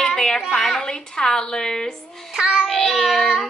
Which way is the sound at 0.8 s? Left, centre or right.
Centre.